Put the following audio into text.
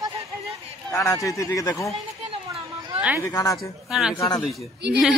କାଣା ଅଛି ଏଥି ଟିକେ ଦେଖୁଁ। ଏଠି କାଣା ଅଛି? କାଣା ଅଛି? କାଣା ଦେଇଛେ?